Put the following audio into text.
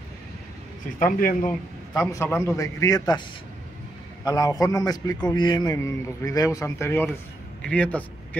Si están viendo, estamos hablando de grietas. A lo mejor no me explico bien en los videos anteriores. Grietas.